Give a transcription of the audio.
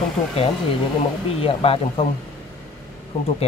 Không thua kém gì những cái mẫu bi 3.0, không thua kém.